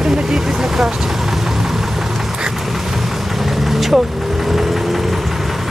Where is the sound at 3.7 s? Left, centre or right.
Centre.